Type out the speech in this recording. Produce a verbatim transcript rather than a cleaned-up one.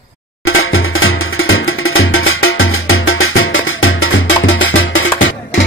(no speech)